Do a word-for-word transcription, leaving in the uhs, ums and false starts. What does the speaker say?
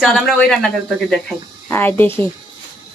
চল আমরা ওই রান্নাটা তোকে দেখাই। আয় দেখি।